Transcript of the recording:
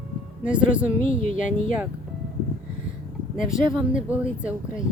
Не зрозумію я ніяк. Невже вам не болить за Україну?